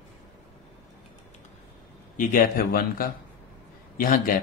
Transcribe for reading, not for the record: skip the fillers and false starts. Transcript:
ये गैप है 1 का, यहाँ गैप।